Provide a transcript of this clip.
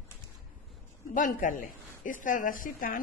बंद कर लें। इस तरह रस्सी टान।